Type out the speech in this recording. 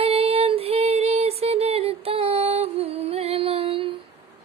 अंधेरे से डरता हूँ मैं माँ।